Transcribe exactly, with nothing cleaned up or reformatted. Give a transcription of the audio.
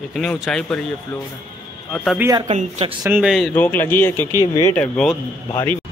इतने ऊंचाई पर ये फ्लोर है। और तभी यार कंस्ट्रक्शन में रोक लगी है क्योंकि ये वेट है बहुत भारी।